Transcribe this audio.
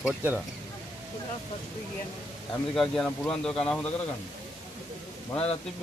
කොච්චර? ඇමරිකා ගියා නම් පුළුවන් ද ඔය කන හොඳ කරගන්න? මොනවාද තිබ්බේ?